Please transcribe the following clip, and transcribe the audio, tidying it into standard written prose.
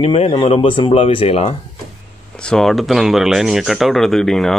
இனிமேல் நம்ம ரொம்ப சிம்பிளாகவே செய்யலாம். ஸோ அடுத்த நண்பர்களே, நீங்கள் கட் அவுட் எடுத்துக்கிட்டிங்கன்னா